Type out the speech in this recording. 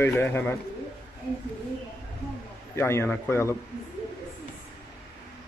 Şöyle hemen yan yana koyalım.